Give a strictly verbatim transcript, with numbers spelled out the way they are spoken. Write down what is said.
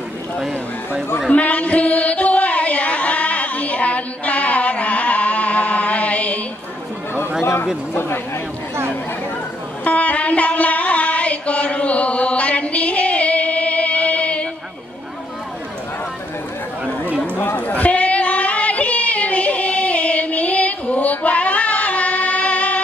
มันคือตัวยาที่อันตราย เขาทายยามเว้นผมก็แบบ ท่านทั้งหลายก็รู้กันดี เหตุหลายที่มีมีถูกว่า